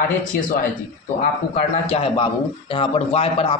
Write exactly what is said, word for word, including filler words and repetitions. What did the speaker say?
साढ़े छः सौ है जी। तो आपको करना क्या है बाबू, यहाँ पर वाई पर आप।